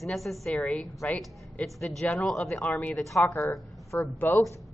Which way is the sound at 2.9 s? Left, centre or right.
Centre.